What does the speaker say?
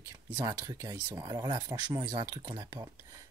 Ils ont un truc, hein, ils sont. Alors là, franchement, ils ont un truc qu'on n'a pas.